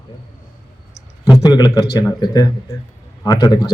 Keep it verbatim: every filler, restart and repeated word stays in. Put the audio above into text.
ಪುಸ್ತಕಗಳ ಖರ್ಚು ಏನಾಗ್ತೈತೆ, ಆಟ ಆಡೋಕ್ಕೆ.